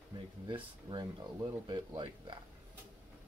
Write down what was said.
Make this rim a little bit like that.